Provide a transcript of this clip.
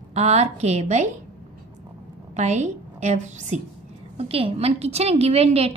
RK by pi FC. Okay, మనకి ఇచ్చిన given data.